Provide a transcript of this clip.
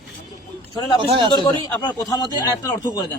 শোনেন, আপনি সুন্দর করে আপনার কথা মতে আয়াতটার অর্থ করে দেন।